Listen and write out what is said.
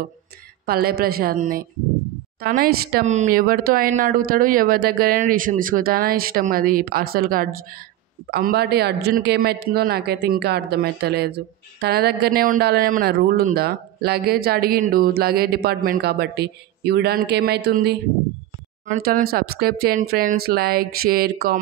పల్లవి ప్రశాంత్ని. తన ఇష్టం, ఎవరితో అయినా అడుగుతాడు, ఎవరి దగ్గరైనా డిసిషన్ తీసుకుంటాడు, తన ఇష్టం అది. అసలు అంబటి అర్జున్కి ఏమవుతుందో నాకైతే ఇంకా అర్థమవుతలేదు. తన దగ్గరనే ఉండాలని ఏమైనా రూల్ ఉందా? లగేజ్ అడిగిండు, లగేజ్ డిపార్ట్మెంట్ కాబట్టి ఇవ్వడానికి ఏమవుతుంది? మన ఛానల్ సబ్స్క్రైబ్ చేయండి friends, like, share, comment.